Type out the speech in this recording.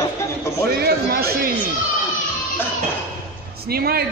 Живет в машине. Снимает.